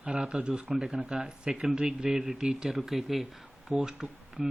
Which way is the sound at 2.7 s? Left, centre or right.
Centre.